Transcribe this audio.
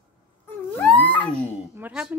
Ooh. What happened?